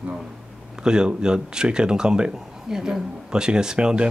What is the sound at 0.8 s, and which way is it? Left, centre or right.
Speech, centre.